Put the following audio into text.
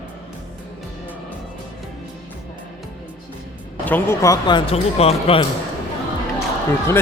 전국과학관 그 분해.